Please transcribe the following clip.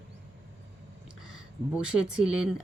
বসেছিলেন।